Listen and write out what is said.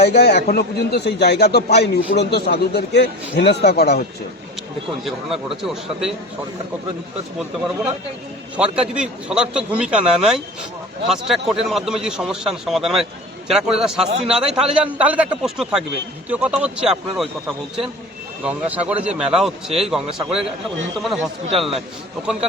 জায়গায় এখনো পর্যন্ত সেই জায়গা তো পায়নি, উপরন্ত সাধুদেরকে হেনস্থা করা হচ্ছে। দেখুন, যে ঘটনা ঘটেছে ওর সাথে সরকার কতটা যুক্ত আছে বলতে পারবো না। সরকার যদি সদর্থক ভূমিকা না নেয়, ফাস্ট ট্র্যাক কোর্টের মাধ্যমে যদি সমস্যার সমাধান হয়, যারা করে তারা শাস্তি না দেয়, তাহলে তো একটা প্রশ্ন থাকবে। দ্বিতীয় কথা হচ্ছে, আপনারা ওই কথা বলছেন, গঙ্গাসাগরে যে মেলা হচ্ছে, এই গঙ্গাসাগরের একটা উন্নত মানের হসপিটাল নাই, ওখানকার।